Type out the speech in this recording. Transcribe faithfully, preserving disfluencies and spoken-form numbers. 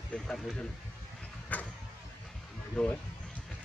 យើងកាត់មួយសិនយកហ៎។